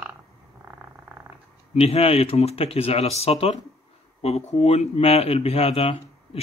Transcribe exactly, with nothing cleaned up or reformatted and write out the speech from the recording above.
نهايته مرتكزة على السطر وبكون مائل بهذا.